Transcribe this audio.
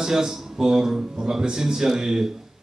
Gracias por la presencia de